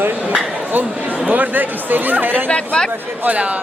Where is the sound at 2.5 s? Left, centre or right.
Left.